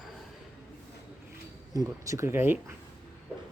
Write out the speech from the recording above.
ఇంకో చిక్కుడుకాయ.